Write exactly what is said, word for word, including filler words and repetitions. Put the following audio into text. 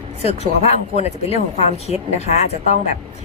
ศึกสุขภาพของคุณอาจจะเป็นเรื่องของความคิดนะคะ อาจจะต้องแบบ